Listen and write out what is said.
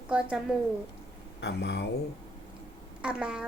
ก็จมูก A mouth. A mouth.